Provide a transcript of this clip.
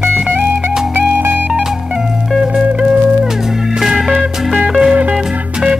(no speech)